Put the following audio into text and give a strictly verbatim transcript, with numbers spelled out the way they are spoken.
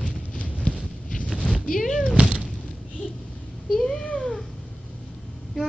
Yeah. Yeah.